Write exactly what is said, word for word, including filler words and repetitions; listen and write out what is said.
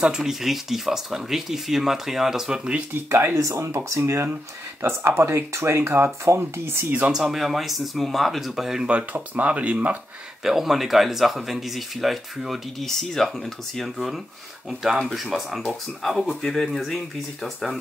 Natürlich richtig was drin, richtig viel Material. Das wird ein richtig geiles Unboxing werden. Das Upper Deck Trading Card von D C. Sonst haben wir ja meistens nur Marvel Superhelden, weil Topps Marvel eben macht. Wäre auch mal eine geile Sache, wenn die sich vielleicht für die D C-Sachen interessieren würden und da ein bisschen was unboxen. Aber gut, wir werden ja sehen, wie sich das dann